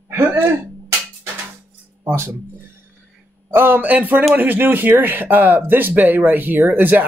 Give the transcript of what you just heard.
Awesome. And for anyone who's new here, this bay right here is